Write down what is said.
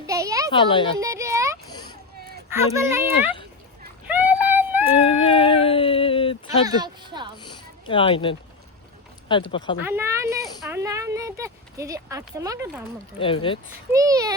Deye Halaya. Sonra nereye? Nereye? Evet. Hadi. Akşam. Aynen. Hadi bakalım. Anneanne de dedi akşama kadar mı? Evet. Niye?